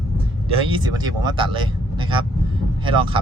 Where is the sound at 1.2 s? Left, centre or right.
Centre.